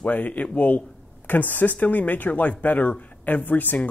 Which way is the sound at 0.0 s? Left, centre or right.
Left.